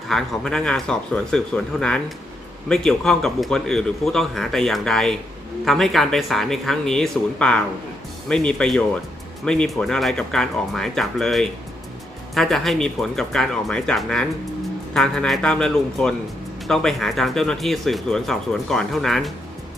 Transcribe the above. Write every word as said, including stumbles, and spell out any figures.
ฐานของพนักงานสอบสวนสืบสวนเท่านั้น ไม่เกี่ยวข้องกับบุคคลอื่นหรือผู้ต้องหาแต่อย่างใดทำให้การไปศาลในครั้งนี้สูญเปล่า ไม่มีประโยชน์ ไม่มีผลอะไรกับการออกหมายจับเลย ถ้าจะให้มีผลกับการออกหมายจับนั้น ทางทนายตั้มและลุงพลต้องไปหาทางเจ้าหน้าที่สืบสวนสอบสวนก่อนเท่านั้น